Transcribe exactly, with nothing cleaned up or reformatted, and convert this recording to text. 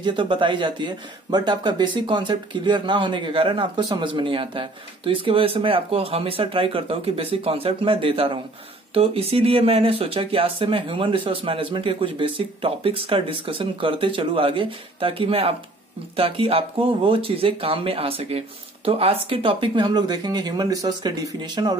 तो बताई जाती है, बट आपका basic concept clear ना होने के कारण आपको समझ में नहीं आता है। तो इसकी वजह से मैं आपको हमेशा ट्राई करता हूँ कि बेसिक कॉन्सेप्ट मैं देता रहूं। तो इसीलिए मैंने सोचा कि आज से मैं human resource management के कुछ बेसिक टॉपिक्स का डिस्कशन करते चलूं आगे, ताकि मैं आप ताकि आपको वो चीजें काम में आ सके। तो आज के टॉपिक में हम लोग देखेंगे ह्यूमन रिसोर्स का डिफिनेशन और।